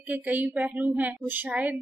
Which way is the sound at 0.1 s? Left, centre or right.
Right.